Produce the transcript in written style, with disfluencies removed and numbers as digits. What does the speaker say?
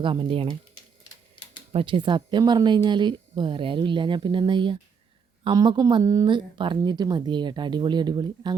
Comment ചെയ്യണേ. പക്ഷേ സത്യം പറഞ്ഞു കഴിഞ്ഞാൽ വേറെ ആരും ഇല്ല. ഞാൻ പിന്നെ എന്നാ ചെയ്യുക? അമ്മക്കും വന്ന് പറഞ്ഞിട്ട് മതിയായി കേട്ടോ. അടിപൊളി അടിപൊളി.